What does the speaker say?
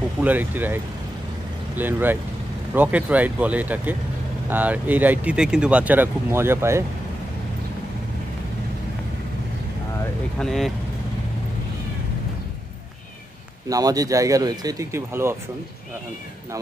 Popular একটি ride, plane ride, rocket ride বলে এটাকে। আর এই রাইডটিতে কিন্তু বাচ্চারা খুব মজা পায়। আর এখানে নামাজের জায়গা রয়েছে, এটি একটি ভালো অপশন।